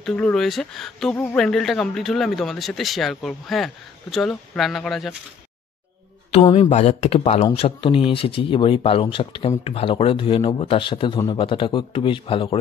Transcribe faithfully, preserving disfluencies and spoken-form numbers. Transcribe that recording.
গুলো রয়েছে। তো পুরো প্যান্ডেলটা কমপ্লিট হলে আমি তোমাদের সাথে শেয়ার করবো। হ্যাঁ, তো চলো রান্না করা যাক। তো আমি বাজার থেকে পালং শাক তো নিয়ে এসেছি। এবার এই পালং শাকটাকে আমি একটু ভালো করে ধুয়ে নেবো, তার সাথে ধনে পাতাটাকেও একটু বেশ ভালো করে।